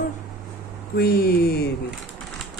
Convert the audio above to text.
Queen.